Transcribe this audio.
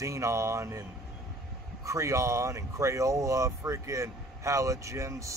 Xenon and Creon and Crayola freaking halogens.